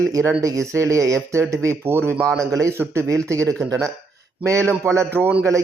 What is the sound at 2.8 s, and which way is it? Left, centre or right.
Speech, right.